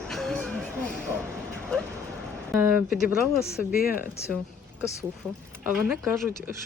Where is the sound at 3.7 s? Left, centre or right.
Left.